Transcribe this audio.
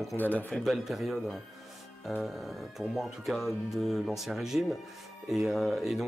Donc on a la plus belle période, pour moi en tout cas, de l'Ancien Régime. Et donc.